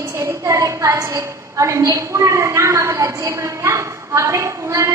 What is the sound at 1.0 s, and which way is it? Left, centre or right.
A woman's voice, right.